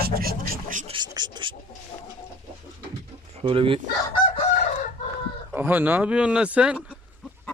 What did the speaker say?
Şöyle bir... Aha, ne yapıyorsun lan sen?